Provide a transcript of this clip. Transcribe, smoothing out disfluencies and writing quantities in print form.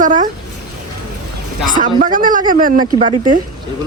তারা ছাদ বাগানে লাগাবেন নাকি বাড়িতে?